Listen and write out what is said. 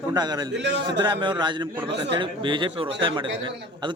ಗುಂಡಾಗರಲ್ಲಿ ಸಿದ್ದರಾಮಯ್ಯ ಅವರು ರಾಜೀನಾಮೆ ಕೊಡ್ಬೇಕಂತೇಳಿ ಬಿಜೆಪಿ ಅವರು ಒತ್ತಾಯ ಮಾಡಿದ್ದಾರೆ. ಅದಕ್ಕೆ.